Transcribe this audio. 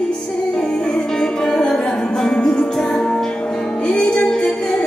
Cerca, mamita, ella te.